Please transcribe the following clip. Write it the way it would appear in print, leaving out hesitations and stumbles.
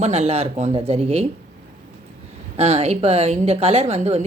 நல்லாயிருக்கும் அந்த ஜரிகை. இப்போ இந்த கலர் வந்து வந்து.